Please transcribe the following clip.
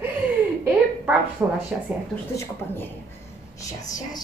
И пошла. Сейчас я эту штучку померяю. Сейчас, сейчас.